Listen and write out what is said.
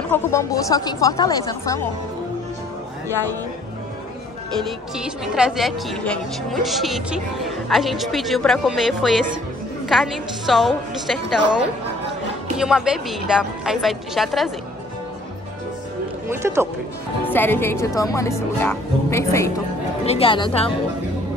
No Coco Bambu, só que em Fortaleza, não foi, amor? E aí, ele quis me trazer aqui, gente. Muito chique. A gente pediu pra comer, foi esse carne de sol do sertão e uma bebida. Aí vai já trazer. Muito top. Sério, gente, eu tô amando esse lugar. Perfeito. Obrigada, tá, amor?